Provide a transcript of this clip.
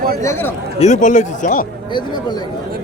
இது பல்லு வச்சுச்சா? எதுவுமே பல்லு.